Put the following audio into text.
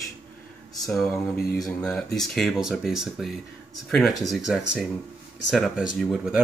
So I'm going to be using that. These cables are basically, it's pretty much the exact same setup as you would without.